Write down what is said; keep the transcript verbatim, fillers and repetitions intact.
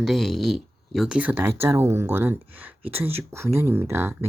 근데 이 여기서 날짜로 온 거는 이천십구 년입니다.